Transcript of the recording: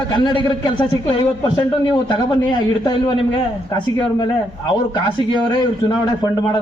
ಕನ್ನಡಿಗರ ಕೆಲಸ ಸಿಕ್ಕಲ್ಲ 50% ನೀವು ತಗೊಬನ್ನಿ, ಇಡ್ತಾ ಇಲ್ವಾ ನಿಮಗೆ ಖಾಸಗಿಯವ್ರ ಮೇಲೆ? ಅವ್ರು ಖಾಸಗಿಯವರೇ ಇವ್ರು ಚುನಾವಣೆ ಫಂಡ್ ಮಾಡೋದು.